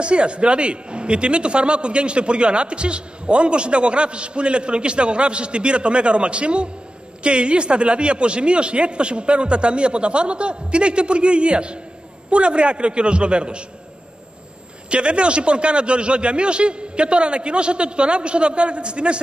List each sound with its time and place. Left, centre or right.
0.0 s a man's voice: right
14.9 s a man's voice: right